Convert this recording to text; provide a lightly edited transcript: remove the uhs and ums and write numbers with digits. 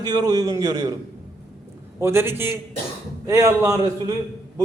Diyor uygun görüyorum. O dedi ki ey Allah'ın Resulü, bu